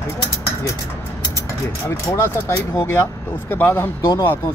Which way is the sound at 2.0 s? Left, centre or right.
Left.